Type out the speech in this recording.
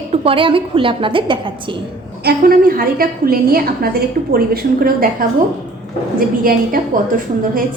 একটু পরে আমি খুলে আপনাদের দেখাচ্ছি। এখন আমি হাঁড়িটা খুলে নিয়ে আপনাদের একটু পরিবেশন করেও দেখাবো যে বিরিয়ানিটা কত সুন্দর হয়েছে।